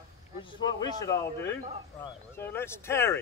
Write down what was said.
Which is what we should all do. Right. So let's tarry.